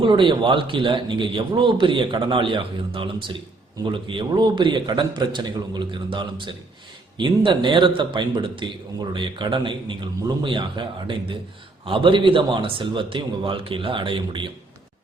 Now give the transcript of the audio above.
உங்களுடைய வாழ்க்கையில நீங்க எவ்வளோ பெரிய கடனாளியாக இருந்தாலும் சரி, உங்களுக்கு எவ்வளோ பெரிய கடன் பிரச்சனைகள் உங்களுக்கு இருந்தாலும் சரி, இந்த நேரத்தை பயன்படுத்தி உங்களுடைய கடனை நீங்கள் முழுமையாக அடைந்து அபரிவிதமான செல்வத்தை உங்கள் வாழ்க்கையில அடைய முடியும்.